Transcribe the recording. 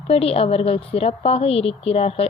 இப்படி அவர்கள் சிறப்பாக இருக்கிறார்கள்.